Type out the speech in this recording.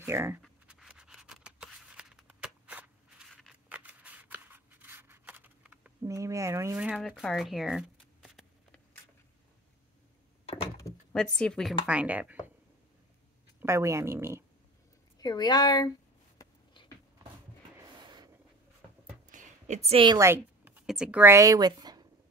Here. Maybe I don't even have the card here. Let's see if we can find it. By we, I mean me. Here we are. It's a gray with